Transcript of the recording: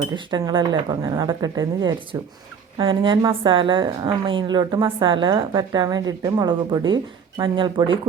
ഇഷ്ടങ്ങളല്ലേ, അപ്പോൾ അങ്ങനെ നടക്കട്ടെ എന്ന് വിചാരിച്ചു. അങ്ങനെ ഞാൻ മസാല മീനിലോട്ട് മസാല പറ്റാൻ വേണ്ടിയിട്ട് മുളക് പൊടി, മഞ്ഞൾപ്പൊടി,